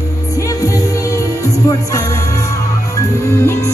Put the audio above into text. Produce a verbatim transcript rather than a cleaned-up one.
Tiffany. Sports Direct. Nick.